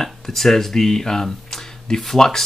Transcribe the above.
That says the flux.